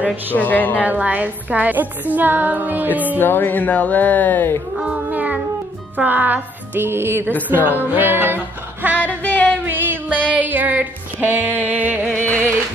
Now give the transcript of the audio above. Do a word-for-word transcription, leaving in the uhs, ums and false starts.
Sugar in their lives, guys. It's snowing. It's snowing in L A. Oh man. Frosty the, the snowman, snowman had a very layered cake.